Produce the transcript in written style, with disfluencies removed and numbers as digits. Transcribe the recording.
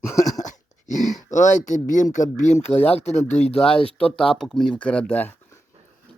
Ой, ти бімка, бімка, як ти не доїдаєш, то тапок мені вкраде.